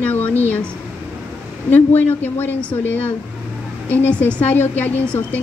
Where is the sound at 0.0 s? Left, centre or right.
Left.